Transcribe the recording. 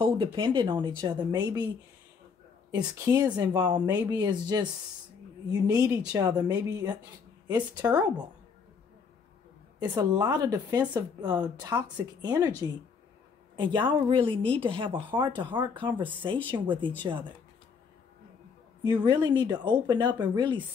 Codependent on each other. Maybe it's kids involved. Maybe it's just you need each other. Maybe it's terrible. It's a lot of defensive, toxic energy. And y'all really need to have a heart-to-heart conversation with each other. You really need to open up and really